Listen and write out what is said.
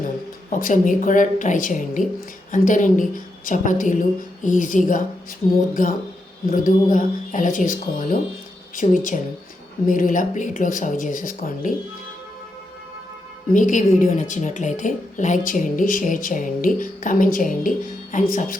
ఒకసారి మీరు కూడా ట్రై చేయండి. అంతేనండి, చపాతీలు ఈజీగా, స్మూత్గా, మృదువుగా ఎలా చేసుకోవాలో చూపించాను. మీరు ఇలా ప్లేట్లో సర్వ్ చేసేసుకోండి. మీకు ఈ వీడియో నచ్చినట్లయితే లైక్ చేయండి, షేర్ చేయండి, కామెంట్ చేయండి అండ్ సబ్స్క్రైబ్.